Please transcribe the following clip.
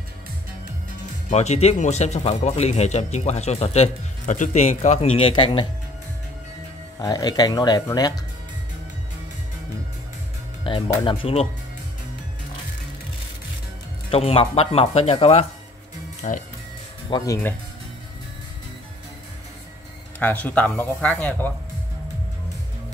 Mọi chi tiết mua xem sản phẩm các bác liên hệ cho em chính qua hai số điện thoại trên. Và trước tiên các bác nhìn e canh này. Đấy, e canh nó đẹp, nó nét. Đây, em bỏ nằm xuống luôn. Trong mọc bắt mọc hết nha các bác. Đấy, các bác nhìn này. Hàng sưu tầm nó có khác nha các bác.